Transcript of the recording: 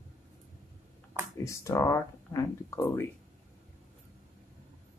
Restart and recovery.